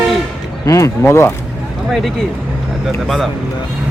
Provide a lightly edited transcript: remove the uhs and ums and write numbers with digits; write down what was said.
মজা। এটা কি? বাদাম।